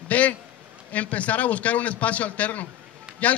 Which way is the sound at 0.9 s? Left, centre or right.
Left.